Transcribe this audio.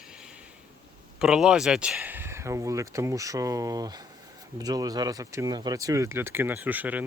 Пролазять вулик, тому що бджоли зараз активно працюють, льотки на всю ширину.